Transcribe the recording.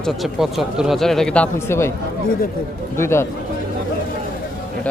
চাচ্ছে 75,000। এটা কি দাঁত হয়েছে ভাই? দুই দাঁত। এটা।